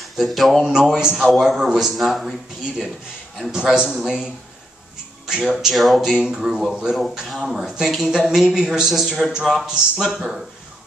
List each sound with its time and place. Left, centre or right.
0.0 s a man's voice: centre
3.5 s a man's voice: centre
5.3 s a man's voice: centre